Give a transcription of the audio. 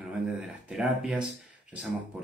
Nos ven desde las terapias, rezamos por